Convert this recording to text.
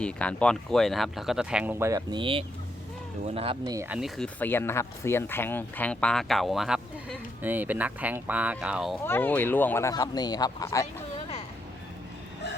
การป้อนกล้วยนะครับแล้วก็จะแทงลงไปแบบนี้ ดูนะครับนี่อันนี้คือเซียนนะครับเซียนแทงปลาเก่ามาครับ นี่เป็นนักแทงปลาเก่า โอ้ยล่วงมาแล้วครับนี่ครับ ใช้มือแหละ